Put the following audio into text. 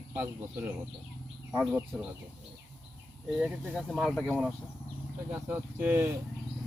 5 বছরের মতো। 5 বছরের মতো। এই এক একটা গাছে মালটা কেমন আসে? একটা গাছে হচ্ছে।